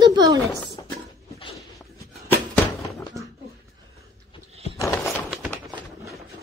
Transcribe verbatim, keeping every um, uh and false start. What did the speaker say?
The bonus.